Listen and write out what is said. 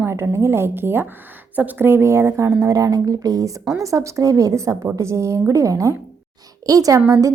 ഇഷ്ടമായിട്ടുണ്ടെങ്കിൽ ലൈക്ക് ചെയ്യുക. സബ്സ്ക്രൈബ് ചെയ്യാതെ കാണുന്നവരാണെങ്കിൽ പ്ലീസ് ഒന്ന് സബ്സ്ക്രൈബ് ചെയ്ത് സപ്പോർട്ട് ചെയ്യുകയും കൂടി വേണേ. ഈ ചമ്മന്തി.